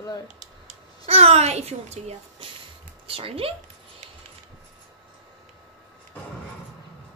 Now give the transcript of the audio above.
Alright, if you want to, yeah. Strangey?